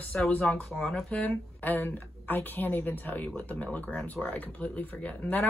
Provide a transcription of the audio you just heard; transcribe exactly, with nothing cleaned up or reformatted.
I was on Klonopin, and I can't even tell you what the milligrams were. I completely forget. And then I